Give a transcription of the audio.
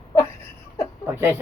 Pag